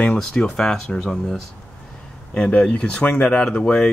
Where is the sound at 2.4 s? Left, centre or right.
Left.